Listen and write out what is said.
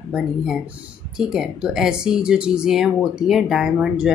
बनी है, ठीक है। तो ऐसी जो चीज़ें हैं वो होती हैं डायमंड जो।